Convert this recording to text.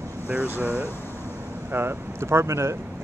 There's a Department of